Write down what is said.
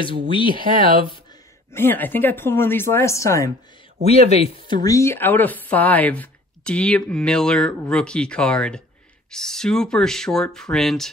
We have, man, I think I pulled one of these last time. We have a 3 out of 5 Dee Miller rookie card. Super short print.